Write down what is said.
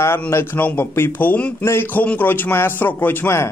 នៅក្នុង7ភូមិនៃឃុំក្រូចឆ្មាស្រុកក្រូចឆ្មា។